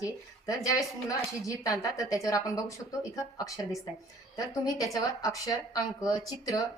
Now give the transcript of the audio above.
तर ज्यावेळेस मुलं अशी जीभ ताणतात, तर त्याच्यावर आपण बघू शकतो, इथं अक्षर दिसत आहे. तर तुम्ही त्याच्यावर अक्षर, अंक, चित्र.